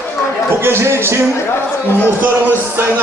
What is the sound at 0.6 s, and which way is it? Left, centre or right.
Speech, right.